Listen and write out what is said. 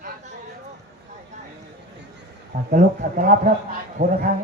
ผัดกระลุกผัดกระรับครับคนละทาง